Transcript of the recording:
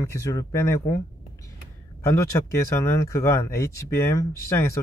기술을 빼내고 반도체 업계에서는 그간 HBM 시장에서